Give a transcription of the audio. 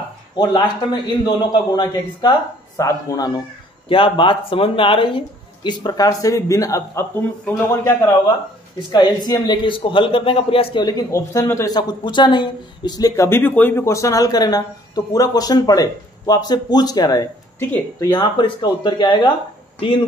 और लास्ट में इन दोनों का गुणा किया, किसका, 7 गुणा 9। क्या बात समझ में आ रही है? इस प्रकार से भी बिना अब तुम लोगों ने क्या करा होगा, इसका एलसीएम लेके इसको हल करने का प्रयास किया, लेकिन ऑप्शन में तो ऐसा कुछ पूछा नहीं है, इसलिए कभी भी कोई भी क्वेश्चन हल करे ना तो पूरा क्वेश्चन पढ़े, वो आपसे पूछ क्या रहे हैं, ठीक है। तो यहाँ पर इसका उत्तर क्या आएगा, 3।